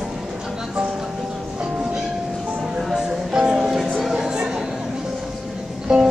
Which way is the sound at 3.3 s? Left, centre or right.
Centre.